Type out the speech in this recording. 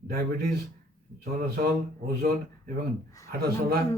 Diabetes, চলাচল, ওজন এবং হাঁটাচলা।